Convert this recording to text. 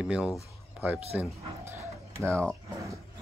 Mil pipes in. Now,